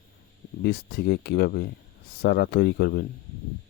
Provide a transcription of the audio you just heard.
বীজ থেকে কিভাবে চারা তৈরি করবেন।